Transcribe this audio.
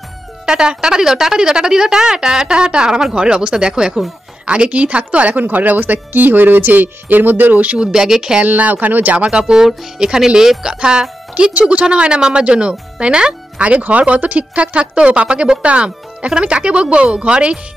Tata tata দিয়ে দাও, tata দিয়ে দাও, টাটা দিয়ে দাও, tata tata. আর আমার ঘরের অবস্থা দেখো এখন, আগে কি থাকতো আর এখন ঘরের অবস্থা কি হয়ে রয়েছে। এর মধ্যে ওর ওষুধ, ব্যাগে খেলনা, ওখানেও জামা কাপড়, এখানে লেপ কাঁথা, কিচ্ছু গুছানো হয় না মাম্মার জন্য, তাই না? আগে ঘর কত ঠিকঠাক থাকতো, পাপাকে বকতাম, এখন আমি কাকে বকবো? ঘরে।